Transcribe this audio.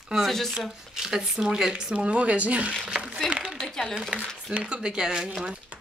C'est juste ça. C'est mon nouveau régime. C'est une coupe de calories. C'est une coupe de calories, ouais.